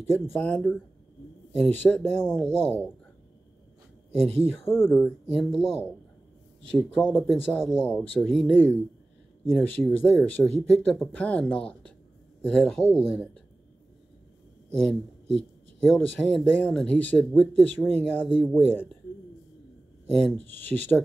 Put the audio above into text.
He couldn't find her, and he sat down on a log, and he heard her in the log. She had crawled up inside the log, so he knew, you know, she was there. So he picked up a pine knot that had a hole in it, and he held his hand down, and he said, "With this ring I thee wed." And she stuck